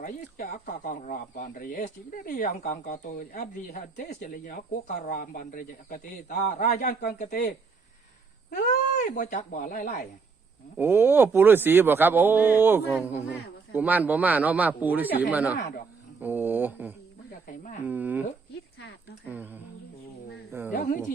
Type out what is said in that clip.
เยสจะกะกังราบันเรยสจิเรียงกังกะโตอดีฮัเตสเลยยโกคารามบันเรยกเตตารายังกังกเต เฮ้ยบ่จักบ่ไล่ไล่ โอ้ปู่ฤาษีบ่ครับ โอ้ ของกุมารบ่มาเนาะมาปู่ฤาษีมาเนาะ ดอก โอ้ บ่อยากให้มา อืม พิษขาดเนาะค่ะ อืม เออ เดี๋ยวฮือ